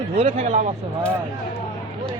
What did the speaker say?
ধরে থেকে লাভ আছে ভাই।